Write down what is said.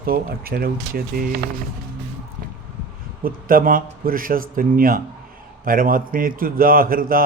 അക്ഷര ഉച്യത്തെ. ഉത്തമ പുരുഷസ്തുന്യ പരമാത്മേത്യുദാഹൃത.